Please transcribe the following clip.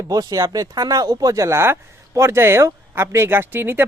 বসে আপনি থানা উপজেলা পর্যায়েও আপনি এই গাছটি নিতে।